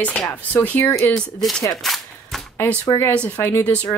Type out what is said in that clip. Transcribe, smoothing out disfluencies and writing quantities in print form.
Have. So here is the tip. I swear guys, if I knew this earlier,